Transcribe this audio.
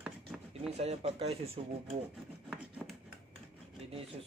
Ini saya pakai susu bubuk. Ini susu.